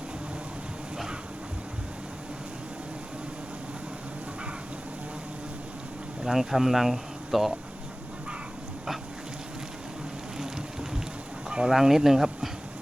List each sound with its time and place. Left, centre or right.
6.2 s speech: centre
11.4 s a sound: right
11.7 s speech: centre